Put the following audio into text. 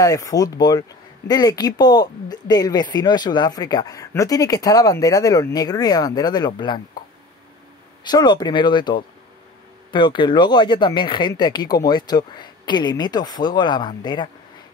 De fútbol del equipo del vecino de Sudáfrica. No tiene que estar la bandera de los negros ni la bandera de los blancos. Eso es lo primero de todo. Pero que luego haya también gente aquí como esto que le meto fuego a la bandera.